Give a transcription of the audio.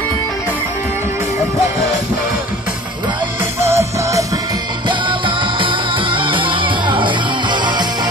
Lai besar di jalan.